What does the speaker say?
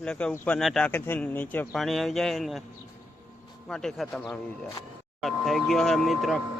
એટલે કે ઉપરના ટાંકેથી નીચે પાણી આવી જાય ને માટી ખાતામાં આવી જાય. થઈ ગયો છે મિત્રો.